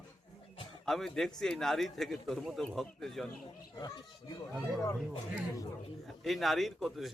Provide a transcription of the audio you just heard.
আমি দেখছি এই নারী থেকে তোর মতো ভক্তের জন্ম, এই নারীর কত।